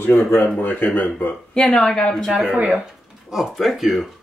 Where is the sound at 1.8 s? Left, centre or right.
Centre.